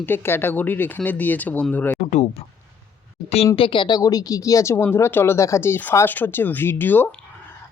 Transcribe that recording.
তিনটে ক্যাটাগরির এখানে দিয়েছে বন্ধুরা ইউটিউব। তিনটে ক্যাটাগরি কি কি আছে বন্ধুরা, চলো দেখাচ্ছি। ফার্স্ট হচ্ছে ভিডিও।